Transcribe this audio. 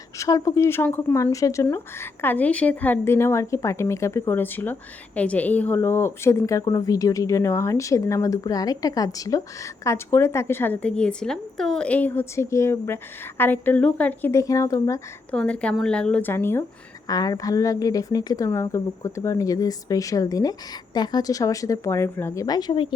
স্বল্প কিছু সংখ্যক মানুষের জন্য। কাজেই সে থার্ড দিনেও আর কি পার্টি মেকআপই করেছিল। এই যে এই হলো সেদিনকার কোনো ভিডিও টিডিও নেওয়া হয়নি। সেদিন আমার দুপুরে আরেকটা কাজ ছিল, কাজ করে তাকে সাজাতে গিয়েছিলাম। তো এই হচ্ছে গিয়ে আরেকটা লুক আর কি, দেখে নাও তোমরা, তোমাদের কেমন লাগলো জানিও। আর ভালো লাগলে ডেফিনেটলি তোমরা আমাকে বুক করতে পারো নিজেদের স্পেশাল দিনে। দেখা হচ্ছে সবার সাথে পরের ভ্লগে। বাই সবাইকে।